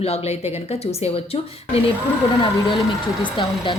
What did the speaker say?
బ్లాగ్లో అయితే కనుక చూసేవచ్చు. నేను ఎప్పుడు కూడా నా వీడియోలో మీకు చూపిస్తూ ఉంటాను.